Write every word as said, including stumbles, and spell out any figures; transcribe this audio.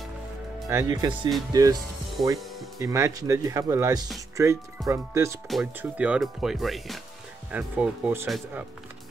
And you can see this point. Imagine that you have a line straight from this point to the other point right here, and fold both sides up.